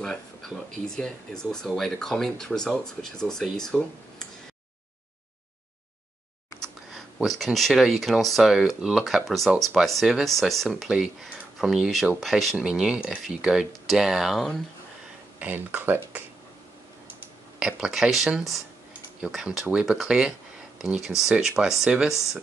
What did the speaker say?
Life a lot easier. There's also a way to comment results, which is also useful. With Concerto you can also look up results by service, so simply from your usual patient menu, if you go down and click Applications, you'll come to Webclear, then you can search by service.